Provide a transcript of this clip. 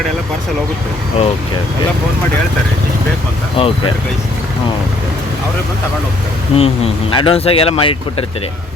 ಕಡೆ ಎಲ್ಲ ಪಾರ್ಸಲ್ ಹೋಗುತ್ತೆ. ಎಲ್ಲ ಫೋನ್ ಮಾಡಿ ಹೇಳ್ತಾರೆ, ಇಷ್ಟು ಬೇಕು ಅಂತ. ಕಳಿಸಿ. ಅವರೇ ಬಂದು ತಗೊಂಡು ಹೋಗ್ತಾರೆ. ಹ್ಞೂ ಹ್ಞೂ ಹ್ಞೂ ಅಡ್ವಾನ್ಸಾಗಿ ಎಲ್ಲ ಮಾಡಿ ಇಟ್ಬಿಟ್ಟಿರ್ತೀರಿ.